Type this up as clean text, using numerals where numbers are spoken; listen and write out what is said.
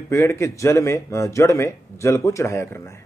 पेड़ के जड़ में जल को चढ़ाया करना है।